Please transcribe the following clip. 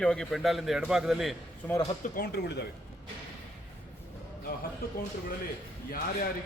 ಮುಖ್ಯವಾಗಿ ಪೆಂಡಾಲಿಂದ ಎಡಭಾಗದಲ್ಲಿ ಸುಮಾರು 10 ಕೌಂಟರ್ಗಳಿದ್ದಾವೆ. ಆ 10 ಕೌಂಟರ್ಗಳಲ್ಲಿ ಯಾರ್ಯಾರಿಗೆ.